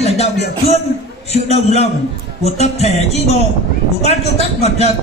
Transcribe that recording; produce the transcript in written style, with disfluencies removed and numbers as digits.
Lãnh đạo địa phương, sự đồng lòng của tập thể chi bộ, của ban công tác mặt trận.